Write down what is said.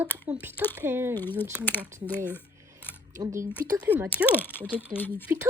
조금 피터팬 이런 친구 같은데, 근데 이 피터팬 맞죠? 어쨌든 이 피터.